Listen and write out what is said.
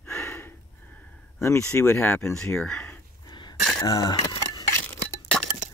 Let me see what happens here.